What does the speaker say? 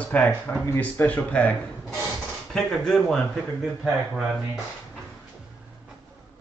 Pack. I'll give you a special pack. Pick a good one. Pick a good pack, Rodney.